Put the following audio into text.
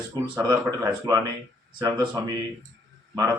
High school, Sardar Patel high school आणि श्रीरंग स्वामी महाराज.